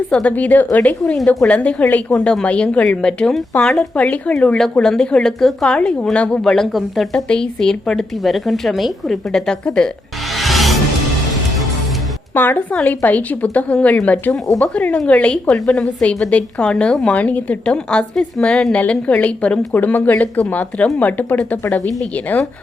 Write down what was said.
சதவீத எடை குறைந்த குழந்தைகளை கொண்ட மையங்கள் மற்றும் பாலர் பள்ளிகள் உள்ள குழந்தைகளுக்கு காலை உணவு வழங்கும் திட்டத்தை செயற்படுத்தி வருகின்றமை குறிப்பிடத்தக்கது. பாடசாலை பயிற்சி புத்தகங்கள் மற்றும் உபகரணங்களை கொள்வனவு செய்வதற்கான மானிய திட்டம் அஸ்வெசும நலன்களை பெறும் குடும்பங்களுக்கு மாத்திரம் மட்டுப்படுத்தப்படவில்லை என